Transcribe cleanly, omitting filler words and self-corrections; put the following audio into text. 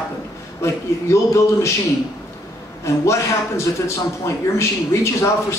Like, you'll build a machine, and what happens if at some point your machine reaches out for